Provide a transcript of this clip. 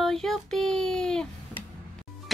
¡Yupi!